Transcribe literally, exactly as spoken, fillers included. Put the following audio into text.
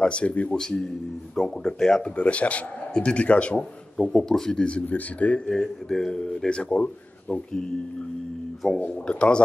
A servi aussi donc de théâtre de recherche et d'éducation, donc au profit des universités et de, des écoles, donc qui vont de temps.